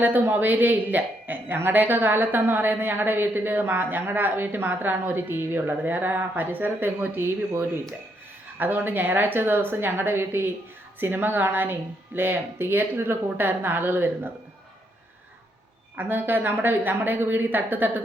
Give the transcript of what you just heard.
കാലത്ത് മൊബൈലേ ഇല്ല. ഞങ്ങളുടെയൊക്കെ കാലത്തെന്ന് പറയുന്നത് ഞങ്ങളുടെ വീട്ടിൽ മാത്രമാണ് ഒരു TV ഉള്ളത്. വേറെ ആ പരിസരത്തെങ്ങും TV പോലും ഇല്ല. അതുകൊണ്ട് ഞായറാഴ്ച ദിവസം ഞങ്ങളുടെ വീട്ടിൽ സിനിമ കാണാനേ തിയേറ്ററിൽ കൂട്ടായിരുന്നു ആളുകൾ വരുന്നത്. അന്നൊക്കെ നമ്മുടെയൊക്കെ വീട് തട്ട് തട്ട്.